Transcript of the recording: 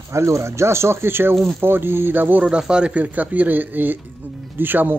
Allora, già so che c'è un po' di lavoro da fare per capire e diciamo